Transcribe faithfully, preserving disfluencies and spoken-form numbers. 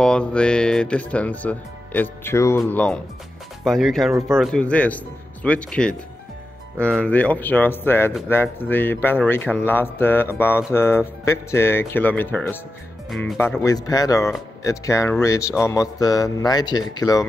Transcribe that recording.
The distance is too long. But you can refer to this switch kit. Uh, the official said that the battery can last uh, about uh, fifty kilometers, um, but with pedal it can reach almost uh, ninety kilometers.